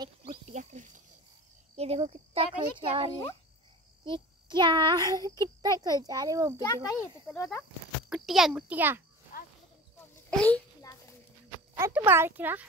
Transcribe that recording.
एक गुटिया ये देखो कितना खर्चा है, ये क्या कितना खर्चा है वो क्या कही है तो पहले बता। गुटिया गुटिया। अरे तो मार खिला।